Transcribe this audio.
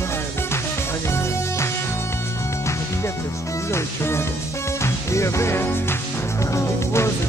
Onion rings. The dip is really tremendous. The event was.